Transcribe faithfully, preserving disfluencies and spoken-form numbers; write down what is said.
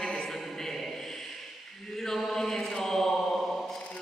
됐었는데 그렇게 해서 지금.